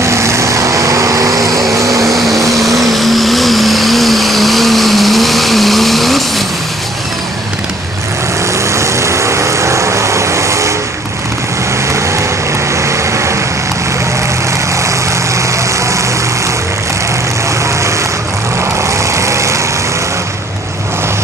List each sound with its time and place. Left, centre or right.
0.0 s vehicle: right
2.0 s vehicle: centre
8.7 s vehicle: right
12.8 s vehicle: right
19.1 s vehicle: right